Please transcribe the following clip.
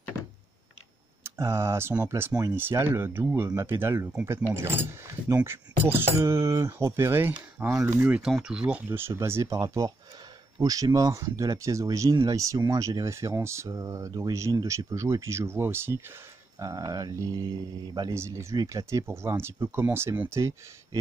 à son emplacement initial, d'où ma pédale complètement dure. Donc pour se repérer, hein, le mieux étant toujours de se baser par rapport au schéma de la pièce d'origine. Là ici au moins j'ai les références d'origine de chez Peugeot et puis je vois aussi les vues éclatées pour voir un petit peu comment c'est monté.